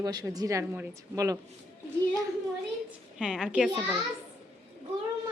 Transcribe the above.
বসো, জিরার মরিচ বলো। জিরা মরিচ। হ্যাঁ, আর কি আছে বলো? পেঁয়াজ, গরম।